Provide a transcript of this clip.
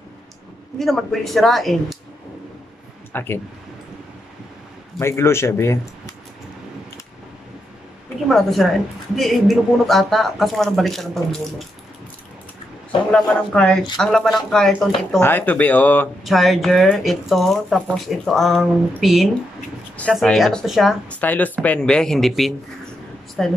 Hindi naman pwede sirain. Akin. May glue siya, be. Pwede mo na ito sirain. Hindi, eh, binubunot ata. Kaso nga nang balik na ng pagbunot. So, ang laman ng carton ito. Ah, ito, be, oh. Charger, ito. Tapos ito ang pin. Kasi Stylus. Ano to siya? Stylus pen, be. Hindi pin. Stylus.